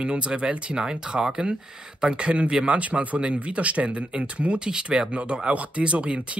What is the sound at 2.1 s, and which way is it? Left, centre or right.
Speech, right.